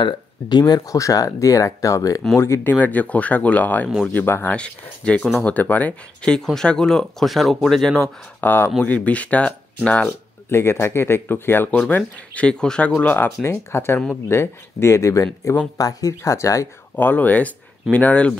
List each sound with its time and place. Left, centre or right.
0.1 s speech: left
0.7 s speech: left
2.3 s speech: left
2.7 s speech: left
4.6 s speech: centre
6.2 s speech: centre
8.4 s speech: left
10.5 s speech: left
11.9 s speech: centre
13.0 s speech: left
13.4 s speech: left
15.8 s speech: left
16.9 s speech: left